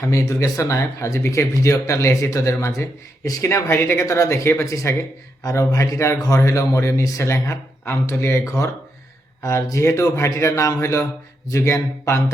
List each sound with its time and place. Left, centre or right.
0.0 s speech: left
3.2 s speech: left